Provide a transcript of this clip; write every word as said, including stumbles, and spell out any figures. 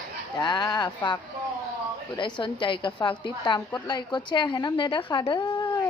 จ้าฝาก ผู้ใดสนใจก็ฝากติดตามกดไลค์กดแชร์ให้นำแหน่เด้อค่ะเด้อ